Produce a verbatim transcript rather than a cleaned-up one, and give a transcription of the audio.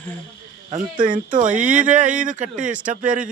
ಅಂತೂ ಇಂತೂ ಐದೇ ಐದು ಕಟ್ಟಿ ಸ್ಟೆಪ್ ಏರಿದ್ವಿ.